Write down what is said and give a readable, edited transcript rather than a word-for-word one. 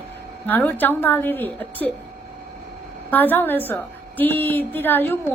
ငါတို့ကျောင်းသားလေးတွေအဖြစ်ဘာကြောင့်လဲဆိုတော့ဒီတီတာယုမ